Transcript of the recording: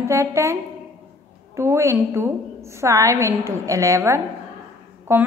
10, 2 into 5 into 11.